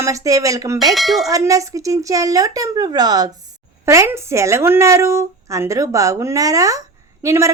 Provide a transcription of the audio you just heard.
నమస్తే, welcome back to Aruna's kitchen channel temple vlogs. Friends, ఎలాగున్నారు? అందరూ బాగున్నారా? నేను మరి.